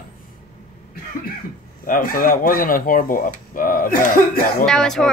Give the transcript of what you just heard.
So that wasn't a horrible event. That was horrible.